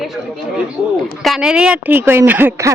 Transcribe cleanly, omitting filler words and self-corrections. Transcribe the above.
কানেরই আর ঠিক হয় না।